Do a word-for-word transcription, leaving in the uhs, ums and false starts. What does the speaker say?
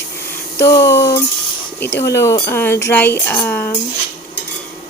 তো এটা হলো ড্রাই।